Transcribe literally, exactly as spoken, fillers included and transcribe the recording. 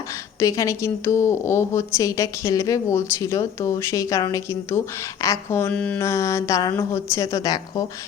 তো এখানে কিন্তু ও হচ্ছে এইটা খেলবে বলছিল, তো সেই কারণে কিন্তু এখন দাঁড়ানো হচ্ছে। তো দেখো।